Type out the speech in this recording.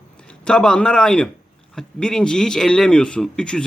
Tabanlar aynı. Birinciyi hiç ellemiyorsun. 3